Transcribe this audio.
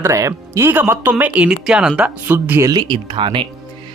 ಈಗ ಮತ್ತೊಮ್ಮೆ ಈ ನಿತ್ಯಾನಂದ ಸುದ್ದಿಯಲ್ಲಿ ಇದ್ದಾನೆ.